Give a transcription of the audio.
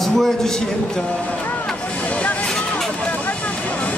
수고해주신.